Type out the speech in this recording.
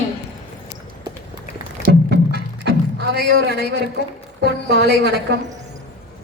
அவையோர் அனைவருக்கும் பொன் மாலை வணக்கம்.